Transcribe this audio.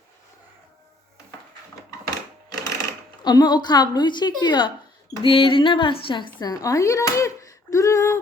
Ama o kabloyu çekiyor. Diğerine basacaksın. Hayır hayır. Duru.